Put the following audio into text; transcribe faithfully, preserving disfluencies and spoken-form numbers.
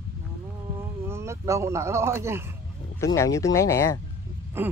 Nó, nó, nó nứt đâu nở đó chứ. Tướng nào như tướng nấy nè.